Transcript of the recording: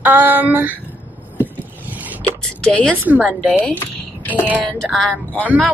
Today is Monday and I'm on my